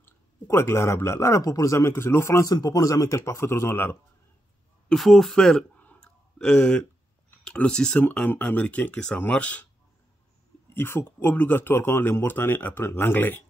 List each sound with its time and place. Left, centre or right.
0.0 s a man's voice: left
2.5 s a man's voice: left
4.9 s speech: centre
5.9 s clicking: centre
7.5 s speech: centre
10.7 s speech: left